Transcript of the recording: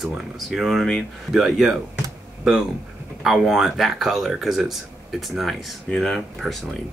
Dilemmas, you know what I mean? Be like, yo, boom, I want that color because it's nice, you know? Personally,